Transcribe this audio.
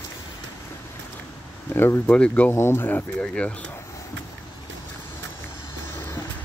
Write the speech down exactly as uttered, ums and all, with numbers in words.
Everybody go home happy, I guess.